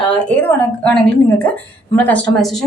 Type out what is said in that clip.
ഏത് വേണമെങ്കിലും നിങ്ങൾക്ക് നമ്മൾ കസ്റ്റമൈസേഷൻ.